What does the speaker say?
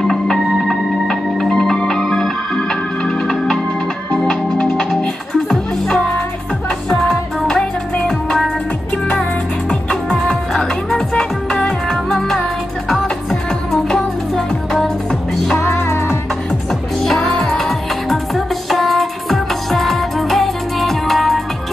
I'm super shy, super shy, but wait a minute while I make you mine, make you mine. 떨리는 지금도 you're on my mind all the time. I wanna tell you, but I'm super shy, super shy. I'm super shy, super shy, but wait a minute while I make you.